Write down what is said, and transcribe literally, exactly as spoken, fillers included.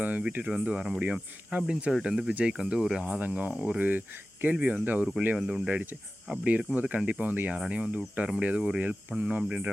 விட்டுட்டு வந்து வர முடியும் அப்படின்னு சொல்லிட்டு வந்து விஜய்க்கு வந்து ஒரு ஆதங்கம், ஒரு கேள்வி வந்து அவருக்குள்ளேயே வந்து உண்டாயிடுச்சு. அப்படி இருக்கும்போது கண்டிப்பாக வந்து யாராலையும் வந்து விட்டு வர முடியாது, ஒரு ஹெல்ப் பண்ணணும் அப்படின்ற.